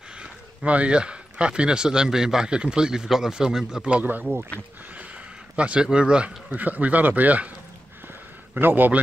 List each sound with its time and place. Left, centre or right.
0.2 s speech: right
4.0 s speech: right
5.6 s speech: right
8.5 s a man's voice: right